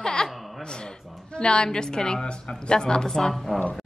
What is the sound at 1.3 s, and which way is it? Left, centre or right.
A woman's voice, left.